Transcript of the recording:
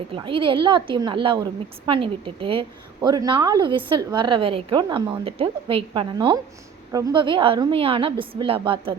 இது எல்லாத்தையும் நல்லா ஒரு மிக்ஸ் பண்ணி விட்டுட்டு ஒரு 4 விசில் வர்ற வரைக்கும் நம்ம வந்துட்டு வெயிட் பண்ணணும். ரொம்பவே அருமையான பிஸ்மில்லாபாத்.